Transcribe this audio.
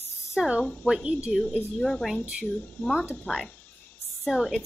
So what you do is you are going to multiply. So it's